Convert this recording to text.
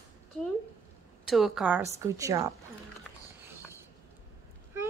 Two. Two cars. Good job.